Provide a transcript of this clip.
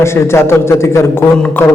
রাশির জাতক জাতিকার গুণ।